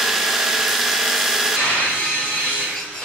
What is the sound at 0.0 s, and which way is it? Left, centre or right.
Tools, centre.